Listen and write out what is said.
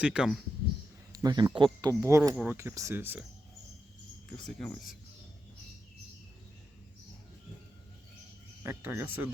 Capsicum দেখেন কত বড় বড় ক্যাপসি হয়েছে, ক্যাপসিকাম হয়েছে একটা গাছে।